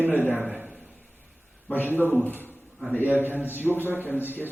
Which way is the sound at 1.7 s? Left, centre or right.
Left.